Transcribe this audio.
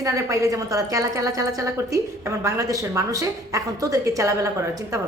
হাসিনারে পাইলে যেমন তারা চেলা চেলা চেলা চেলা করতি, এমন বাংলাদেশের মানুষে এখন তোদেরকে চেলাবেলা করার চিন্তা।